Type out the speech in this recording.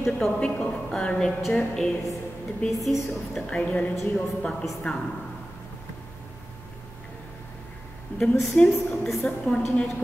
The topic of our lecture is the basis of the ideology of Pakistan. The Muslims of the subcontinent.